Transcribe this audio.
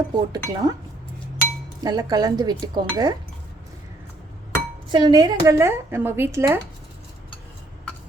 போட்டுக்கலாம். நல்லா கலந்து விட்டுக்கோங்க. சில நேரங்களில் நம்ம வீட்டில்